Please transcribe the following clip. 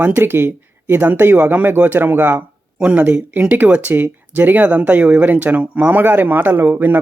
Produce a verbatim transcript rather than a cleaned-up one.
మంత్రికి ఇదంతయు అగమ్యగోచరముగా ఉన్నది. ఇంటికి వచ్చి జరిగినదంతయు వివరించెను. మామగారి మాటలు విన్న.